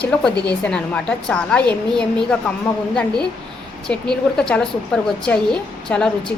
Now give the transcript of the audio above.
కొద్దిగా వేసాను అనమాట. చాలా ఎమ్మీగా కమ్మగా ఉందండి. చట్నీలు కూడా చాలా సూపర్గా వచ్చాయి, చాలా రుచి.